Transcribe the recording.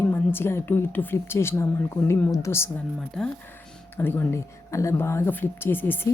మంచిగా అటు ఇటు ఫ్లిప్ చేసినాం అనుకోండి, ముద్ద వస్తుంది అనమాట. అదిగోండి, అలా బాగా ఫ్లిప్ చేసేసి.